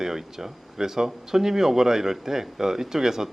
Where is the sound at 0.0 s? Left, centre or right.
Centre.